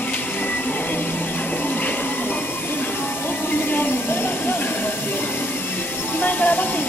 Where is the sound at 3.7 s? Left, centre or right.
Left.